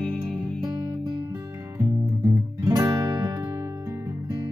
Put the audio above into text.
(no speech)